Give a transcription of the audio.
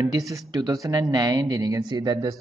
26, 2019, you can see that the